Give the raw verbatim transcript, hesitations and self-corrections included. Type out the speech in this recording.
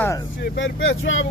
Shit, better best driver.